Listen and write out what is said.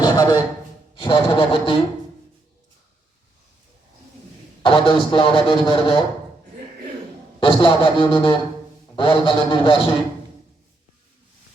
সাবেক সহসভাপতি, আমাদের ইসলামাবাদের গর্ব, ইসলামাবাদ ইউনিয়নের বোয়ালখালী নিবাসী।